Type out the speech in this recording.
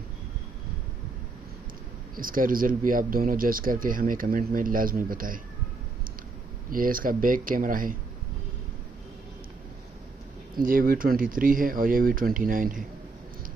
इसका रिज़ल्ट भी आप दोनों जज करके हमें कमेंट में लाजमी बताएं। ये इसका बैक कैमरा है। ये V23 है और ये V29 है।